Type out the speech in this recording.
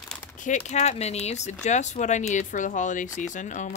Kit Kat Minis, just what I needed for the holiday season. Oh my.